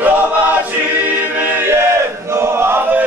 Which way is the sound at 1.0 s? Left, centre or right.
Right.